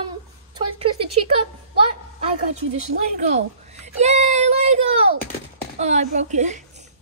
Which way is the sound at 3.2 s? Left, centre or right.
Centre.